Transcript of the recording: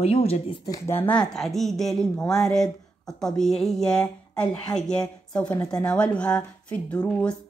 ويوجد استخدامات عديدة للموارد الطبيعية الحية سوف نتناولها في الدروس.